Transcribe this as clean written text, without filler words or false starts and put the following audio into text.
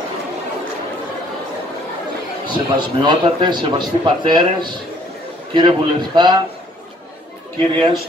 Σεβασμιώτατε, σεβαστοί πατέρες, κύριε βουλευτά, κύριε.